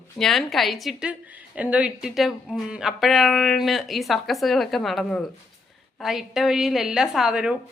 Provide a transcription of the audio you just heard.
ഞാൻ കഴിച്ചിട്ട് എന്തോ ഇട്ടിട്ട് അപ്പോഴാണ് ഈ സർക്കസുകളൊക്കെ നടന്നത്. ആ ഇട്ട വഴിയിൽ എല്ലാ സാധനവും.